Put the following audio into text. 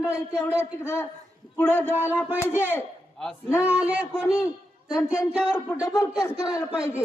मंडळी तेवढे तिकडं पुढे जायला पाहिजे. न आले कोणी तर त्यांच्यावर डबल केस करायला पाहिजे.